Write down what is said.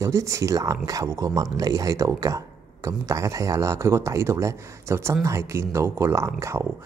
有啲似籃球個紋理喺度㗎。咁大家睇下啦，佢個底度呢，就真係見到個籃球。